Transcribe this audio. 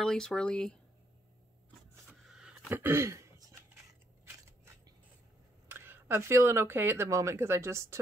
Swirly, swirly. I'm feeling okay at the moment because I just